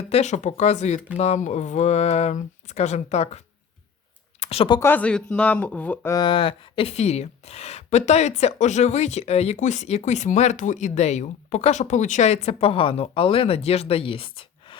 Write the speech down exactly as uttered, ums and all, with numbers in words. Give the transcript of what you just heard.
Те, що показують нам в, скажімо так, що показують нам в е, ефірі. Питаються оживити е, якусь, якусь мертву ідею. Поки що виходить погано, але надежда є.